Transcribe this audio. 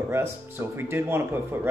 Footrest. So if we did want to put